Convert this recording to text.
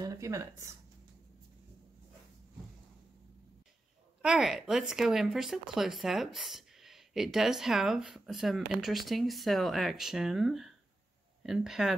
In a few minutes. All right, let's go in for some close-ups. It does have some interesting cell action and pattern.